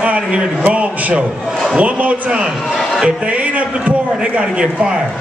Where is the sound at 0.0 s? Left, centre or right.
Right.